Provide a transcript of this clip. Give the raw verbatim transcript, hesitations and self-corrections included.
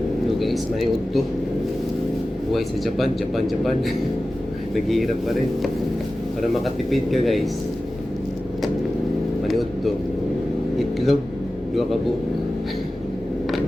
Hello guys, maniud to. Buhay sa Japan, Japan, Japan. Naghihirap pa rin. Para makatipid ka guys. Maniud to. Itlog, duha ka buok.